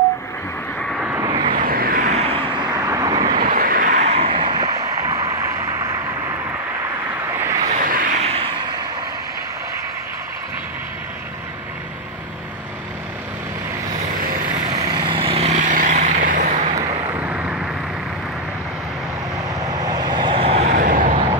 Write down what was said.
(no speech)